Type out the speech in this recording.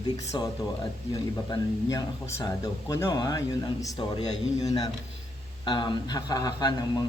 Vic Sotto at yung iba pa niyang akusado. Kuno ha, yun ang istorya. Yun yun na haka-haka ng mga